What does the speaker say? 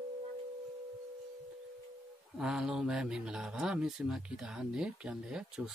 အားလုံးပဲမင်္ဂလာပါ။ မဇ္ဈိမဂီတာကနေပြန်လည်ကြို